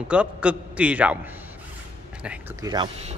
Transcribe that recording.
Cốp cực kỳ rộng. Này, cực kỳ rộng.